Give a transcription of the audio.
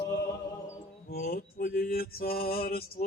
Бо Твоє є царство.